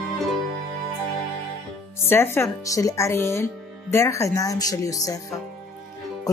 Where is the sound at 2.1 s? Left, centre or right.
Left.